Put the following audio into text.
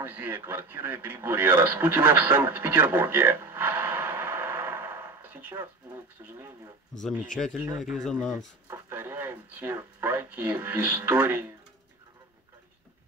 Музея квартиры Григория Распутина в Санкт-Петербурге. Сейчас мы, к сожалению, Замечательный резонанс. Повторяем те байки, истории.